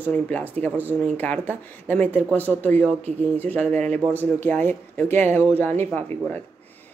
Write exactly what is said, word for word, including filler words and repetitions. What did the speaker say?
Sono in plastica, forse sono in carta, da mettere qua sotto gli occhi, che inizio già ad avere le borse, le occhiaie. Le occhiaie le avevo già anni fa, figurati.